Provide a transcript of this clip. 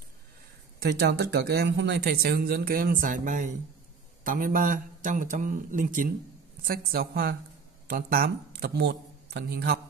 Thầy chào tất cả các em, hôm nay thầy sẽ hướng dẫn các em giải bài 83 trang 109 sách giáo khoa toán 8 tập 1 phần hình học.